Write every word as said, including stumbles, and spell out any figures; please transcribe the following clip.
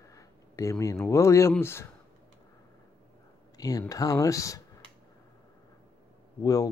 Damian Williams, Ian Thomas, Will.